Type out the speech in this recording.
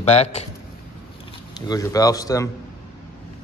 Back, here goes your valve stem.